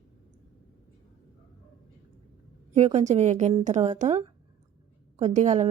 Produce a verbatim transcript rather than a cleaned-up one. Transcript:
ఇవి కొంచెం వేగిన తర్వాత కొద్దిగా అల్లం.